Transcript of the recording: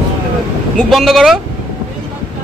মুখ বন্ধ করো।